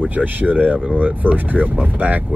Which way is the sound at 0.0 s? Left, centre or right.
Right.